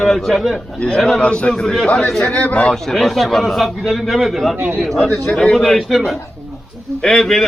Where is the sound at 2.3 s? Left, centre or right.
Left.